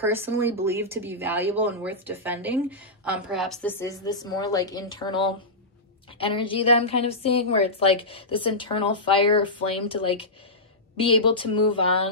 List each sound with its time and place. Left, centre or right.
0.0 s a woman's voice: centre